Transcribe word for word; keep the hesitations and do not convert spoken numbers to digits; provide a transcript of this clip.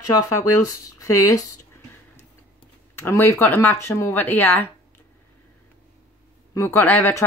Off I will first. And we've got to match them over to here. And we've got to have a try.